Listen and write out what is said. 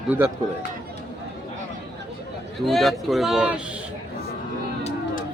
দুই দাঁত করে, দুই দাঁত করে বয়স।